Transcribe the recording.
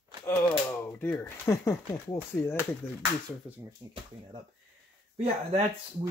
Oh dear. We'll see. I think the resurfacing machine can clean that up. But yeah,